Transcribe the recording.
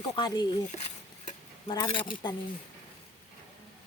Ko kaliit. Marami akong tanim.